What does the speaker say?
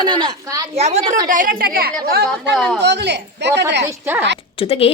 ನಾನು ಯಾವಾದ್ರೂ ಡೈರೆಕ್ಟ್ ಆಗಿ ಹೋಗ್ಲಿ ಬೇಕಾದ್ರೆ. ಜೊತೆಗೆ.